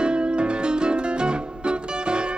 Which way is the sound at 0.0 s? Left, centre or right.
Right.